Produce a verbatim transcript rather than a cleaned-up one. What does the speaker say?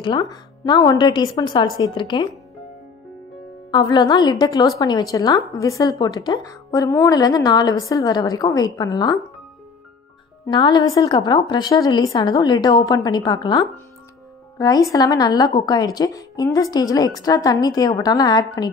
நான் ஒன்றரை teaspoon salt சேர்த்துருக்கேன். அவ்வளோதான். லிட்டை க்ளோஸ் பண்ணி வச்சிடலாம். விசில் போட்டுட்டு ஒரு மூணுலேருந்து நாலு விசில் வர வரைக்கும் வெயிட் பண்ணலாம். நாலு விசிலுக்கு அப்புறம் ப்ரெஷர் ரிலீஸ் ஆனதும் லிட்டை ஓப்பன் பண்ணி பார்க்கலாம். ரைஸ் எல்லாமே நல்லா குக் ஆகிடுச்சு. இந்த ஸ்டேஜில் எக்ஸ்ட்ரா தண்ணி தேவைப்பட்டாலும் ஆட் பண்ணி.